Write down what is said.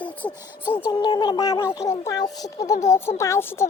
দিয়েছি, সেই জন্য আমার বাবা এখানে ডাই শিট পেতে দিয়েছে। ডাই শিটের।